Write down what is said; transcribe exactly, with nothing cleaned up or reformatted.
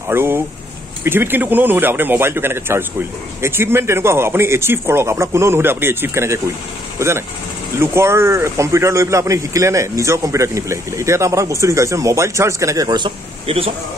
আৰু পৃথিৱীত কিন্তু কোনেও নুসুধে আপুনি মোবাইলটো কেনেকৈ চাৰ্জ কৰিলে। এচিভমেণ্ট তেনেকুৱা হওক, আপুনি এচিভ কৰক, আপোনাক কোনেও নুসুধে আপুনি এচিভ কেনেকৈ কৰিলে, বুজা নাই? লোকৰ কম্পিউটাৰ লৈ পেলাই আপুনি শিকিলে নে নিজৰ কম্পিউটাৰ কিনি পেলাই শিকিলে? এতিয়া এটা আপোনাক বস্তু শিকাইছে, মোবাইল চাৰ্জ কেনেকৈ কৰে চাওক, এইটো চাওক।